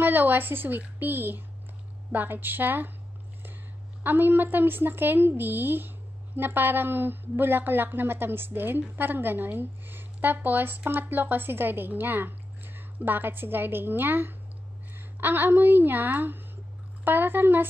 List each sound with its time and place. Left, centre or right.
0.0 s a woman's voice: right
4.0 s a woman's voice: right